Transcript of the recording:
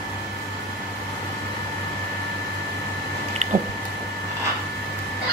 Oh.